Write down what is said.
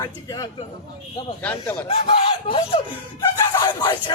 शांत बसा. पैसे.